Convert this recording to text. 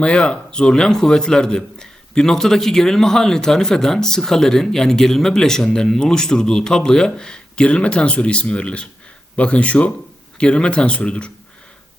Zorlayan kuvvetlerdi. Bir noktadaki gerilme halini tarif eden skalerin yani gerilme bileşenlerinin oluşturduğu tabloya gerilme tensörü ismi verilir. Bakın şu gerilme tensörüdür.